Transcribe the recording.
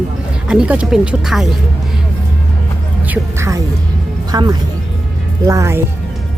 อันนี้ก็จะเป็นชุดไทย ชุดไทย ผ้าไหม ลาย